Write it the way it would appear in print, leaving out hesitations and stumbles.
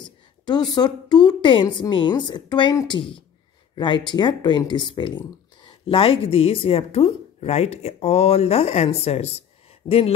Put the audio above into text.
So 2 tens means 20. Write here 20 spelling. Like this, you have to write all the answers. Then